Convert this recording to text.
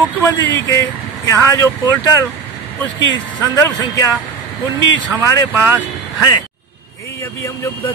मुख्यमंत्री जी के यहाँ जो पोर्टल उसकी संदर्भ संख्या 19 हमारे पास है। यही अभी हम जो।